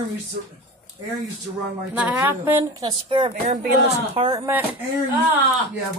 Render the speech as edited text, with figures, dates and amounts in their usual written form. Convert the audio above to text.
Aaron used to run like that happened? The spirit of Aaron being in this apartment. Aaron, yeah.